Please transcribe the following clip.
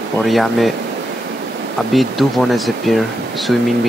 और यहां में अभी धूप होने से फिर स्विमिंग भी।